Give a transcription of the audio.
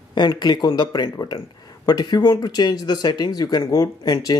and click on the print button. But if you want to change the settings, you can go and change.